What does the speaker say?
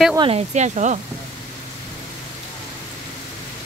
Ua lawm txias saud.